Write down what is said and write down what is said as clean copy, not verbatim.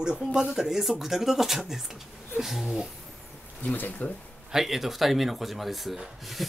俺本番だったら演奏グダグダだったんですけど。ジムちゃん行く？はい、2人目の小島です。